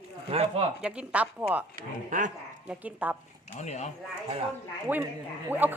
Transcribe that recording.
ฮะ อยากกินตับพ่อ ฮะ อยากกินตับ เอาเนี่ยเอา ใครล่ะ อุ้ยอุ้ยเอา